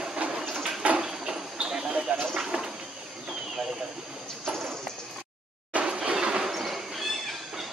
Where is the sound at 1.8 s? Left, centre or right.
Right.